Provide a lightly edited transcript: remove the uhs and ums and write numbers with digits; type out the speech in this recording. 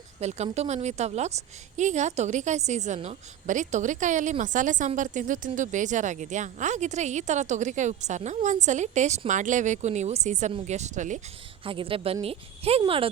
Welcome to Manvitha vlogs. ಈಗ ತೊಗರಿಕಾಯಿ season. ಬರೀ ತೊಗರಿಕಾಯಲ್ಲಿ ಮಸಾಲೆ ಸಾಂಬಾರು ತಿಂದು ತಿಂದು ಬೇಜಾರಾಗಿದೆಯಾ? ಹಾಗಿದ್ರೆ ಈ ಥರ ತೊಗರಿಕಾಯಿ ಉಪ್ಸಾರನ್ನ ಒಂದ್ಸಲಿ ಟೇಸ್ಟ್ ಮಾಡಲೇಬೇಕು ನೀವು ಸೀಸನ್ ಮುಗಿಯೋಷ್ಟರಲ್ಲಿ. ಹಾಗಿದ್ರೆ ಬನ್ನಿ, ಹೇಗೆ ಮಾಡೋದು.